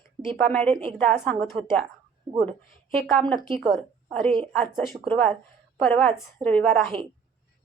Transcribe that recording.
Deepa madam एकदा सांगत होत्या. गुड. हे काम नक्की कर. अरे, आजचा शुक्रवार, परवाच रविवार आहे.